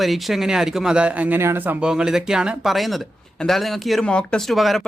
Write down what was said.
പരീക്ഷ എങ്ങനെയായിരിക്കും, അത് എങ്ങനെയാണ് സംഭവങ്ങൾ, ഇതൊക്കെയാണ് പറയുന്നത്. എന്തായാലും നിങ്ങൾക്ക് ഈ ഒരു മോക്ക് ടെസ്റ്റ് ഉപകാരപ്പെടും.